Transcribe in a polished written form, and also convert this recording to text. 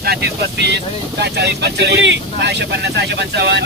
30, 35, 40, 45, 650, 655.